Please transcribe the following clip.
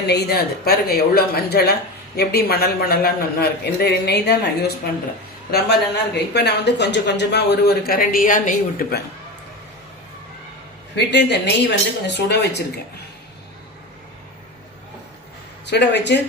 நெய் தான் அது. பாருங்கள் எவ்வளோ மஞ்சளாக எப்படி மணல் மணலாக நல்லா இருக்குது. இந்த நெய் தான் நான் யூஸ் பண்ணுறேன். ரொம்ப நல்லா இருக்குது. இப்போ நான் வந்து கொஞ்சம் கொஞ்சமாக ஒரு ஒரு கரண்டியாக நெய் விட்டுப்பேன். விட்டு இந்த நெய் வந்து கொஞ்சம் சுட வச்சுருக்கேன். சுட வச்சு.